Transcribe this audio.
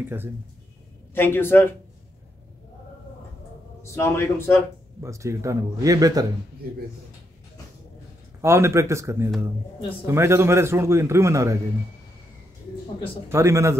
कैसे? Thank you sir. अस्सलाम वालेकुम सर। बस ठीक है, टर्न। ये बेहतर है। जी, बेहतर। आपने प्रैक्टिस करनी है ज़्यादा। तो मैं चाहता हूँ मेरे स्टूडेंट कोई इंटरव्यू में ना रह जाए। Okay sir. सारी मेहनत।